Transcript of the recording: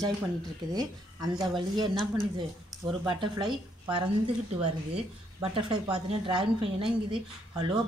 Enjoy பண்ணிகிட்டு இருக்குது. அந்த வழியே என்ன பண்ணுது? ஒரு பட்டர்ஃப்ளை பறந்துக்கிட்டு வருது. பட்டர்ஃப்ளை பார்த்தோன்னா டிராகன் ஃப்ளை என்னங்குது? ஹலோ.